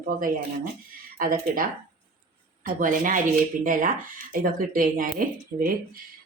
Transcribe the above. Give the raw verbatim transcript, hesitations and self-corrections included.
പുകയാനാണ്, അതൊക്കെ ഇടാം. അതുപോലെ തന്നെ അരിവേപ്പിന്റെ ഇല, ഇതൊക്കെ ഇട്ട് കഴിഞ്ഞാൽ ഇവർ.